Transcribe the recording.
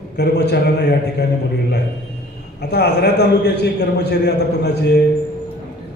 कर्मचाऱ्यांना या ठिकाणी बोलवलेलं आहे. आता आजरा तालुक्याचे कर्मचारी आता कोणाचे?